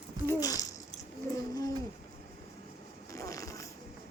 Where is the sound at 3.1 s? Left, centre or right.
Centre.